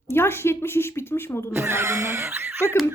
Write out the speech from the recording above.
Yaş 70 iş bitmiş modundalar bunlar. Bakın.